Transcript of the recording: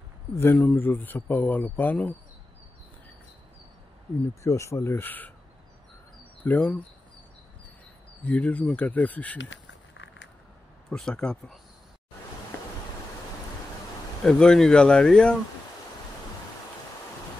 Δεν νομίζω ότι θα πάω άλλο πάνω. Είναι πιο ασφαλές πλέον. Γυρίζουμε κατεύθυνση προς τα κάτω. Εδώ είναι η γαλαρία.